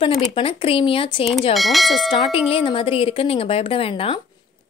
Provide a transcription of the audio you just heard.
பண்ண பீட் பண்ண க்ரீமியாக சேஞ்ச் ஆகும். ஸோ ஸ்டார்டிங்லேயே இந்த மாதிரி இருக்குன்னு நீங்கள் பயப்பட வேண்டாம்.